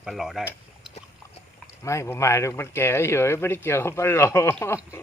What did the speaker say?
ฟันหล่อได้ ไม่ผมหมายถึงมันแก่เฉยๆไม่ได้เกี่ยวกับฟันหลอ